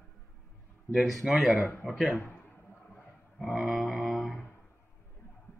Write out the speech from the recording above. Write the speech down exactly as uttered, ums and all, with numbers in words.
There is no error. Okay. Uh,